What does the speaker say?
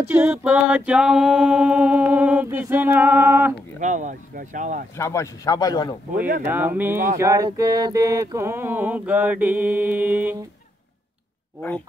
पहुंचाऊं किसना। वाह वाह, शाबाश। शाबाश, शाबाश जवानो। ओए लम्मी सड़क देखूं गड्डी। ओ।